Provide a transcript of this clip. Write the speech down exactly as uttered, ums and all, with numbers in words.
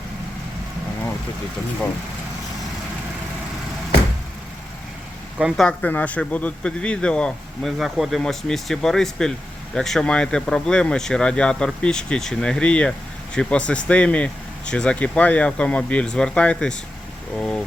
Ну, тут і так. Контакти наші будуть під відео. Ми знаходимося в місті Бориспіль. Якщо маєте проблеми, чи радіатор пічки, чи не гріє, чи по системі, чи закипає автомобіль, звертайтесь. О,